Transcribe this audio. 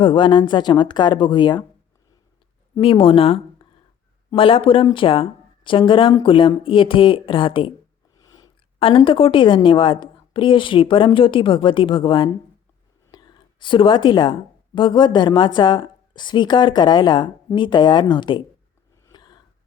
भगवानांचा चमत्कार बघूया. मी मोना, मलापुरमच्या चंगरामकुलम येथे राहते. अनंतकोटी धन्यवाद प्रिय श्री परमज्योती भगवती भगवान. सुरुवातीला भगवत धर्माचा स्वीकार करायला मी तयार नव्हते.